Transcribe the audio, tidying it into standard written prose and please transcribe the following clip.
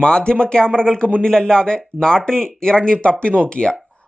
മാധ്യമ ക്യാമറകൾക്ക് മുന്നിലല്ലാതെ നാട്ടിൽ ഇറങ്ങി തപ്പി നോക്കിയ